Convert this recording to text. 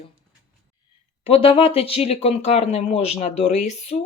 Подавати чилі кон карне можна до рису.